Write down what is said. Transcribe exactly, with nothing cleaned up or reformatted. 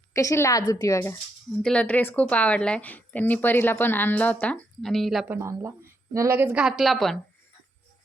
कशी लाज होती बघा. तिला ड्रेस खूप आवडलाय. त्यांनी परीला पण आणला होता आणि हिला पण आणला, लगेच घातला पण.